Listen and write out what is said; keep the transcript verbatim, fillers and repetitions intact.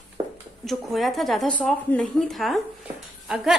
जो खोया था ज़्यादा सॉफ्ट नहीं था। अगर।